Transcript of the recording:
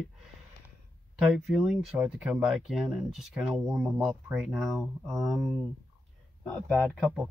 type feeling. So I have to come back in and just kind of warm them up right now. Not bad, couple